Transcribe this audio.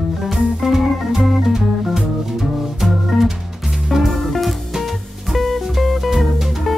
(no speech)